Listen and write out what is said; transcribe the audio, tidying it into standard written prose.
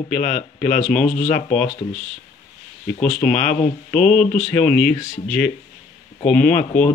Pelas mãos dos apóstolos, e costumavam todos reunir-se de comum acordo.